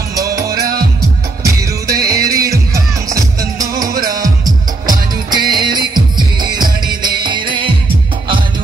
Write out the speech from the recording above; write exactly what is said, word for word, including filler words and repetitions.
മോരാം തിരുതേറിടും ഹംസത്തന്നോരാം അനുകേറി കുഫീരണി നേരെ. അനു.